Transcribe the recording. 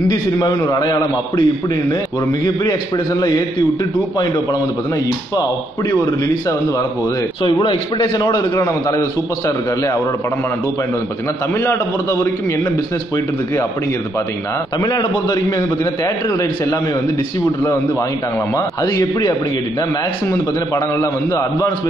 இந்தி சினிமாவின் ஒரு அடையாளம் அப்படி இப்படின்னு ஒரு மிகப்பெரிய எக்ஸ்பெக்டேஷன்ல ஏத்தி விட்டு 2.0 படம் வந்து பார்த்தீங்கன்னா இப்போ அப்படி ஒரு ரிலீஸா வந்து வரப்போகுது. ஸோ இவ்வளோ எக்ஸ்பெக்டேஷனோட இருக்கிற நம்ம தலைவர் சூப்பர் ஸ்டார் இருக்கார்ல, அவரோட படமான 2.0 வந்து பார்த்தீங்கன்னா தமிழ்நாட்டை பொறுத்த வரைக்கும் என்ன பிசினஸ் போயிட்டு இருக்கு அப்படிங்கிறது பார்த்தீங்கன்னா, தமிழ்நாட்டை பொறுத்த வரைக்குமே வந்து பார்த்தீங்கன்னா தேட்டர்கள் ரைட்ஸ் எல்லாமே வந்து டிஸ்ட்ரிபியூட்டர்ல வந்து வாங்கிட்டாங்களாமா. அது எப்படி அப்படின்னு கேட்டீங்கன்னா, மேக்ஸிமம் வந்து பார்த்தீங்கன்னா படங்கள்லாம் வந்து அட்வான்ஸ்.